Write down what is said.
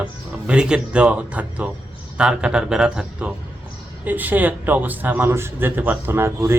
Barricade দেওয়া থাকতো, তার কাটার বেড়া থাকতো। সে একটা অবস্থা, মানুষ যেতে পারতো না, ঘুরে।